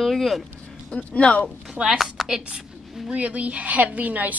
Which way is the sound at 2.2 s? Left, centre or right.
Centre.